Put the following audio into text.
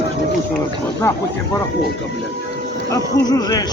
Мусора, нахуй тебе барахолка, блядь. Обслужу женщину.